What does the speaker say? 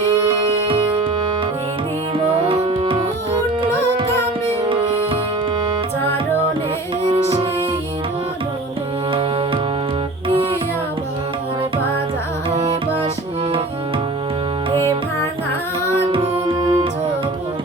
হৃদি মন উঠল কাঁপি চরণের সেই দোলনে, কে আবার বাজায় বাঁশি এ ভাঙা কুঞ্জ।